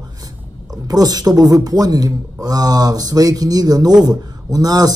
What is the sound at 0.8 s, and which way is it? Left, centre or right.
Speech, right.